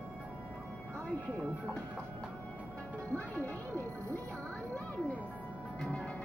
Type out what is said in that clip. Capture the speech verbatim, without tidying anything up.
I hail from... My name is Leon Magnus.